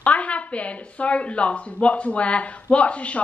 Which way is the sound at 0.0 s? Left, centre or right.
Left.